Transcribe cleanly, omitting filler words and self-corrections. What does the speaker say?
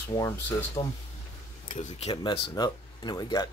Swarm system because it kept messing up. And we got